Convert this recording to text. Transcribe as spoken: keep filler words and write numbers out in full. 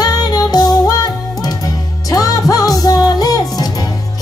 Number one, top of the list.